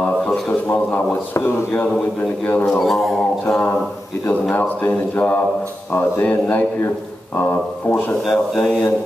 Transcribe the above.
Coach Mullins and I went to school together. We've been together a long, long time. He does an outstanding job. Dan Napier, fortunate to have Dan.